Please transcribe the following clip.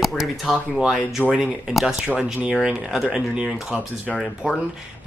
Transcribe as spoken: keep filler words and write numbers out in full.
We're gonna be talking why joining industrial engineering and other engineering clubs is very important.